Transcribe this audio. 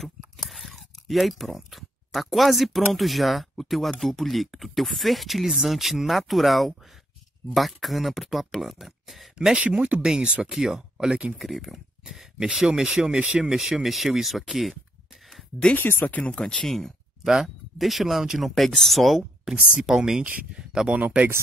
E aí pronto. Tá quase pronto já o teu adubo líquido, o teu fertilizante natural bacana para tua planta. Mexe muito bem isso aqui, ó. Olha que incrível. Mexeu, mexeu, mexeu, mexeu, mexeu isso aqui. Deixa isso aqui no cantinho, tá? Deixa lá onde não pegue sol, principalmente, tá bom? Não pegue